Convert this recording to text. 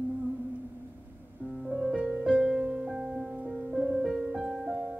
(no speech)